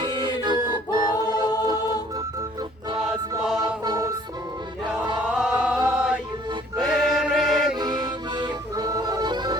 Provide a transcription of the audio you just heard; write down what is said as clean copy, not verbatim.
Любов, нас благословляють береги Дніпро.